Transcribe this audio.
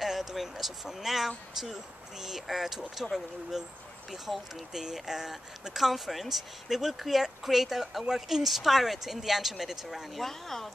during, so from now to October, when we will be holding the conference, they will create a work inspired in the ancient Mediterranean. Wow.